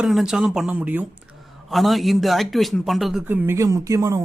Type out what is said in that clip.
நினைச்சாலும் பண்ண முடியும். ஆனால் இந்த ஆக்டிவேஷன் பண்ணுறதுக்கு மிக முக்கியமான